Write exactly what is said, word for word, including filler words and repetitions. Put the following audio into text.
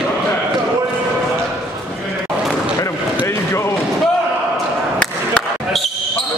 Hit him. There you go.